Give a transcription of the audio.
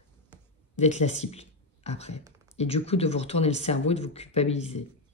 D'être la cible, après. Et du coup, de vous retourner le cerveau, de vous culpabiliser.